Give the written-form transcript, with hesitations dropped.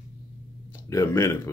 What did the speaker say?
There are many.